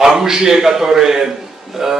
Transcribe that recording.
Оружие, которое